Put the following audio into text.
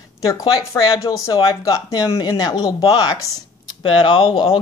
They're quite fragile, so I've got them in that little box, but I'll